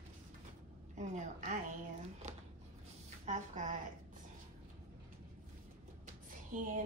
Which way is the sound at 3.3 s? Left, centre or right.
Right.